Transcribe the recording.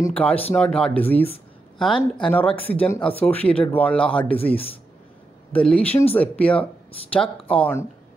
In carcinoid heart disease and anorexigen associated valvular heart disease, the lesions appear stuck on.